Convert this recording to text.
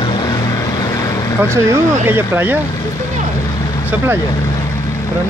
Com se diu aquella playa? La playa. Però